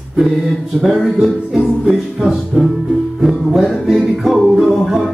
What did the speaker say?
It's a very good English custom, though the weather may be cold or hot.